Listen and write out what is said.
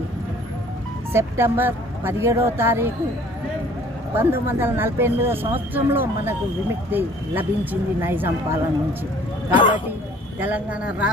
September 17వ తారీఖు 1948వ సంవత్సరంలో మనకు విముక్తి లభించింది నైజాం పాలన నుంచి. కాబట్టి తెలంగాణ.